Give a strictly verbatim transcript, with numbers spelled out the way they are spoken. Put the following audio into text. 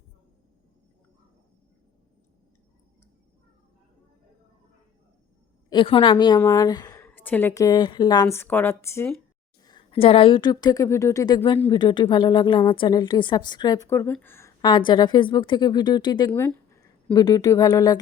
এখন আমি আমার ছেলেকে লাঞ্চ করাচ্ছি। যারা ইউটিউব থেকে ভিডিওটি দেখবেন, ভিডিওটি ভালো লাগলে আমার চ্যানেলটি সাবস্ক্রাইব করবেন। আর যারা ফেসবুক থেকে ভিডিওটি দেখবেন, ভিডিওটি ভালো লাগলে।